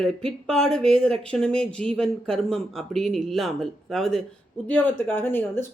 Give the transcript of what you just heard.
பிற்பாடு வேத ரட்சணமே ஜீவன் கர்மம் அப்படின்னு இல்லாமல், அதாவது உத்தியோகத்துக்காக நீங்கள் வந்து